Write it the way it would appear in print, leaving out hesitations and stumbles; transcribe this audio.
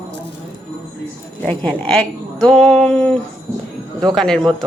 দেখেন একদম দোকানের মতো।